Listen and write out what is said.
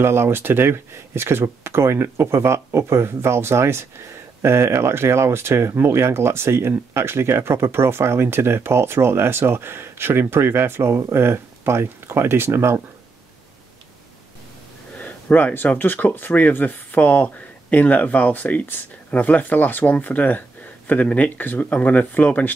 Allow us to do is, because we're going upper valve size, it'll actually allow us to multi-angle that seat and actually get a proper profile into the port throat there, so should improve airflow by quite a decent amount. Right, so I've just cut 3 of the 4 inlet valve seats, and I've left the last one for the minute because I'm going to flow bench.